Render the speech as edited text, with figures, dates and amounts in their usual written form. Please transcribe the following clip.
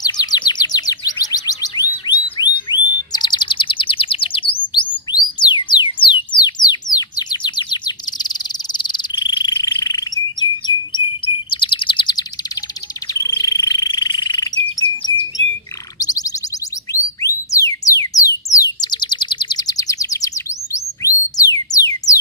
(no speech)